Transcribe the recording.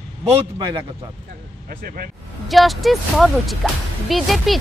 बहुत महिला के साथ। Justice for Ruchika. BJP.